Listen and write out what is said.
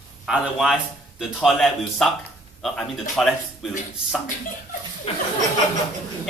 Otherwise, the toilet will suck. I mean, the toilet will suck.